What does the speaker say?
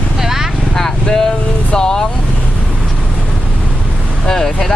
สวยปะ อ่ะหนึ่งสอง เออใช้ได้